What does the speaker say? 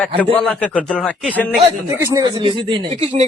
একটা গলা কে করে দিল না কিসের নাকি? তুই কিস নিয়ে গেছিলি? কিছু দিই নাই। তুই কিস নিয়ে?